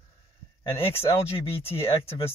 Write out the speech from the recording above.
An ex-LGBT activist